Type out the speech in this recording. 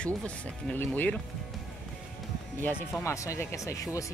Chuvas aqui no Limoeiro. E as informações é que essas chuvas se